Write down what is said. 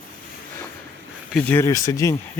Підігрів сидінь.